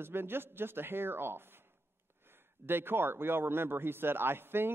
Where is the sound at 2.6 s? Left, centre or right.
Right.